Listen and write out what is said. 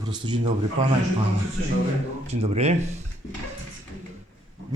Po prostu dzień dobry pana i pana. Dzień dobry.